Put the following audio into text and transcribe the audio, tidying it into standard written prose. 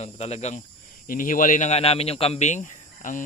Talagang inihiwalay na nga namin yung kambing. Ang